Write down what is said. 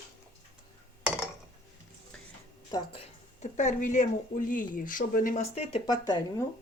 Так, тепер вілємо олії, щоб не мастити пательню.